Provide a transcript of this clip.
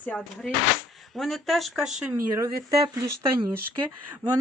Гривень. Вони теж кашемірові, теплі штанішки. Вони